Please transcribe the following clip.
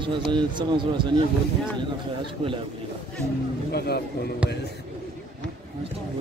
څخه سره.